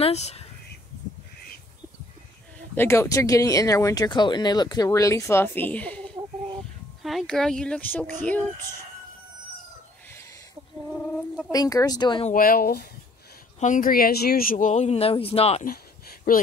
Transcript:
This. The goats are getting in their winter coat and they look really fluffy. Hi, girl, you look so cute. Binker's doing well. Hungry as usual, even though he's not really.